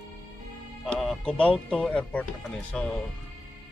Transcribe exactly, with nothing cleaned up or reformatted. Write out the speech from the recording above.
Uh, Cubao to Airport na kami. So,